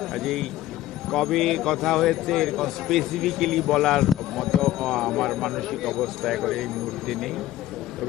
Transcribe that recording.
কাজেই কবে কথা হয়েছে এরকম স্পেসিফিক্যালি বলার মতো আমার মানসিক অবস্থা এখন এই মুহূর্তে নেই। তবে